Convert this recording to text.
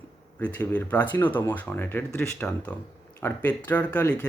পৃথিবীর প্রাচীনতম সনেটের দৃষ্টান্ত। আর পেত্রার্কা লিখে।